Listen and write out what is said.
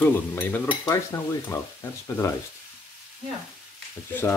Vullen, maar je bent er ook vrij snel weer vanaf. Net als met rijst. Ja. Dat je